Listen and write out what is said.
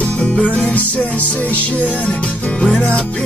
A burning sensation when I.